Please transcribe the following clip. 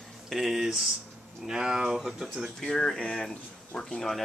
It is now hooked up to the computer and working on